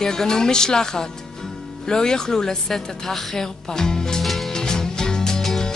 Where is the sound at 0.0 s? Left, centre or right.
Centre.